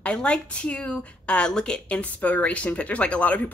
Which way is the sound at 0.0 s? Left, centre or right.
Left.